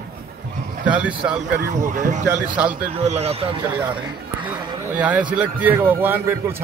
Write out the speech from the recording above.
40 साल करीब हो गए, 40 साल से जो है लगातार चले आ रहे हैं। और यहाँ ऐसी लगती है कि भगवान बिल्कुल।